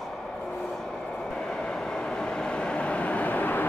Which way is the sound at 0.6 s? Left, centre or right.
Centre.